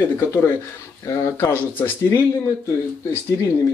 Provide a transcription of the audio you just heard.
Которые окажутся стерильными, то есть стерильными.